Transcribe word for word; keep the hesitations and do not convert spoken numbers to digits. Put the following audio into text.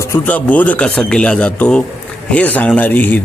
वस्तूचा बोध कसा केला जातो हे सांगणारी ही.